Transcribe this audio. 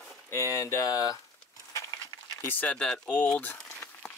And he said that old